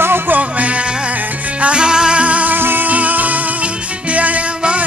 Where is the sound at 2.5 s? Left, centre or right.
Right.